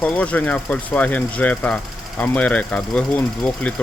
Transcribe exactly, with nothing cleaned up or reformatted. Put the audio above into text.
Охолодження Volkswagen Jetta Америка, двигун двохлітровий.